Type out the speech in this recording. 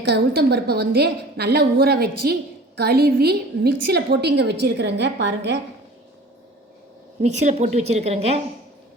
உளுத்தம்பருப்பை வந்து நல்லா ஊற வச்சு கழுவி மிக்சியில் போட்டு இங்கே வச்சுருக்குறேங்க. பாருங்கள், மிக்சியில் போட்டு வச்சுருக்குறேங்க.